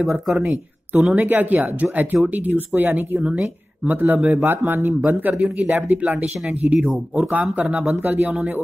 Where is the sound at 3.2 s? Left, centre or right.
Centre.